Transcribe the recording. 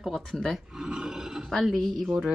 것 같은데 빨리 이거를.